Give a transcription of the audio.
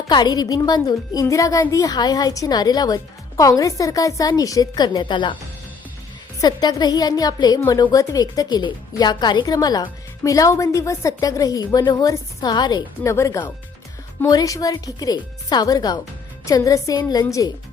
काळी रिबीन बांधून इंदिरा गांधी हाय हायचे नारे लावत काँग्रेस सरकारचा निषेध करण्यात आला. सत्याग्रही यांनी आपले मनोगत व्यक्त केले. या कार्यक्रमाला मिलावबंदी व सत्याग्रही मनोहर सहारे नवरगाव, मोरेश्वर ठिकरे सावरगाव, चंद्रसेन लंजे.